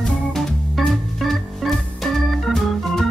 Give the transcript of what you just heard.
(no speech)